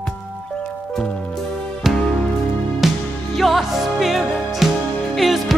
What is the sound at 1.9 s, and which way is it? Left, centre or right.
Music, centre.